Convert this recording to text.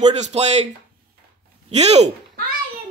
We're just playing you. I am.